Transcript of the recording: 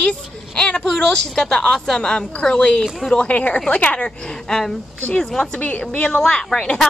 And a poodle. She's got the awesome curly poodle hair. Look at her. She just wants to be in the lap right now.